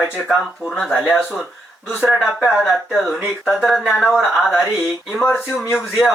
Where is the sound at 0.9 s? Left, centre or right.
Centre.